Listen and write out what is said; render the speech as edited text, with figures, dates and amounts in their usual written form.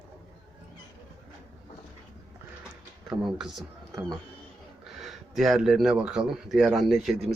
Tamam kızım, tamam. Diğerlerine bakalım. Diğer anne kedimiz.